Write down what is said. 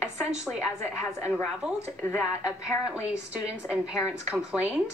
Essentially, as it has unraveled, that apparently students and parents complained.